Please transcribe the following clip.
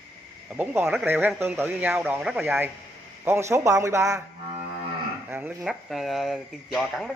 Bốn con rất đều ha, tương tự như nhau, đòn rất là dài. Con số 33, lưng nách giò cẳng rất.